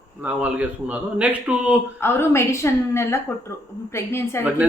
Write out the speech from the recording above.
ನಾವು ಅಲ್ಲಿಗೆ ಸುಮ್ಮನೆ ಅದು ನೆಕ್ಸ್ಟು. ಅವರು ಮೆಡಿಷನ್ ಎಲ್ಲ ಕೊಟ್ಟರು ಪ್ರೆಗ್ನೆನ್ಸಿ.